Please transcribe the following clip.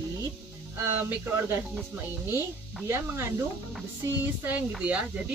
Mikroorganisme ini dia mengandung besi, seng gitu ya. Jadi